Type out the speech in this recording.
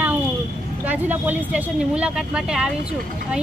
હું રાજુલા પોલીસ સ્ટેશનની મુલાકાત માટે આવી છું.